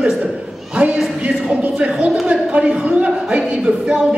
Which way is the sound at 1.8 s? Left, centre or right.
Right.